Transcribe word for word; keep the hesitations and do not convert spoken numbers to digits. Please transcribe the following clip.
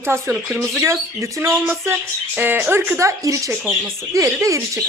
Mutasyonu kırmızı göz, lütino olması, e, ırkı da iri çek olması. Diğeri de iri çek.